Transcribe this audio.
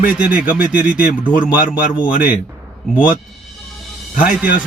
ગમે તેને ગમે તે રીતે ઢોર માર મારવો અને મોત થાય ત્યાં.